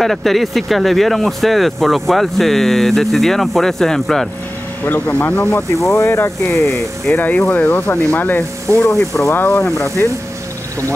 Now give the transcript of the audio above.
Características le vieron ustedes por lo cual se decidieron por este ejemplar? Pues lo que más nos motivó era que era hijo de dos animales puros y probados en Brasil, como